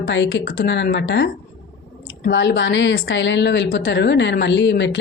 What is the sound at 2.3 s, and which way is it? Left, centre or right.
A woman's voice, left.